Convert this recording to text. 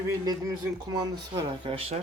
Bir ledimizin kumandası var arkadaşlar.